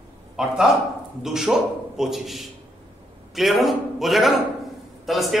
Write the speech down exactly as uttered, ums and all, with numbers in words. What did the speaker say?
অর্থাৎ দুশো পঁচিশ। ক্লিয়ার হলো? বোঝা গেল? তাহলে স্টেপ।